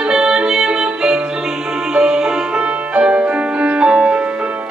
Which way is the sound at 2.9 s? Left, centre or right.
Right.